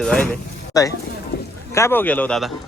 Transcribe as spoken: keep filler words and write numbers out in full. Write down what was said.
जायले. काय काय भाव गेलो दादा?